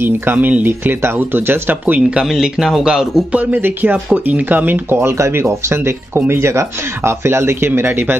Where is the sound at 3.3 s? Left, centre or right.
Right.